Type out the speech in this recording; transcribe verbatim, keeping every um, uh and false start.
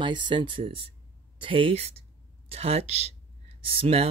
My senses, taste, touch, smell.